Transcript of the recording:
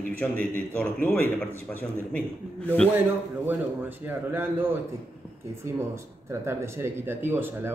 Inscripción de todos los clubes y la participación de los mismos. Lo bueno, como decía Rolando, que fuimos a tratar de ser equitativos a la